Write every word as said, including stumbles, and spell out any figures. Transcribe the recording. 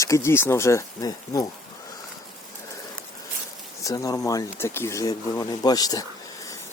Дійсно вже не, ну, це нормальні такі вже, якби вони, бачите.